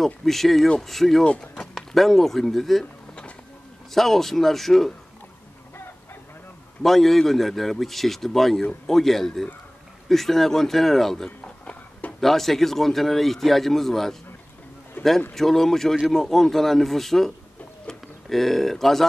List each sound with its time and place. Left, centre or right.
0.0 s a man's voice: centre
1.2 s speech: left
1.5 s speech: centre
2.8 s a sound: centre
3.9 s a man's voice: centre
6.8 s a man's voice: centre
11.2 s a sound: left
12.2 s a man's voice: centre
15.0 s a sound: left
15.3 s a man's voice: centre